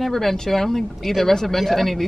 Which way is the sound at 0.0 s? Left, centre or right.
Centre.